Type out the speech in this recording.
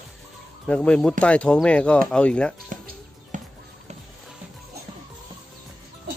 แล้วก็ไปมุดใต้ท้องแม่ก็เอาอีกแล้ว